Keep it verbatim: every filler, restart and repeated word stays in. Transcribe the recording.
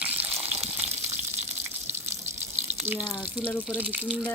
ইয়া চুলার উপরে দু তিনটা।